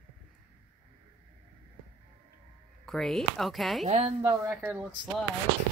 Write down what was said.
Great, okay. Then the record looks like.